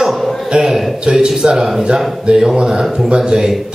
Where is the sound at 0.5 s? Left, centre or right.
Centre.